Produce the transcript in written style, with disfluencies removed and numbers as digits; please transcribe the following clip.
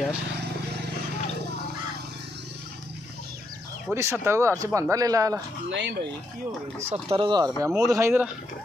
यार। पूरी 70,000 च बनदा ले ला। नहीं भाई, की हो गया? 70,000 रुपया। मुंह दिखाई जरा।